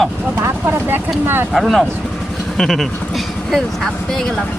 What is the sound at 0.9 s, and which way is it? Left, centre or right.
Speech, right.